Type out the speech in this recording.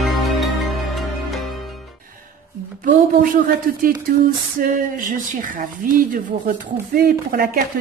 Beau bonjour à toutes et tous, je suis ravie de vous retrouver pour la carte.